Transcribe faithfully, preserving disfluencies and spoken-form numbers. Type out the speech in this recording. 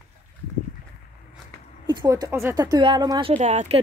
Itt volt az etető állomása, de átkerült.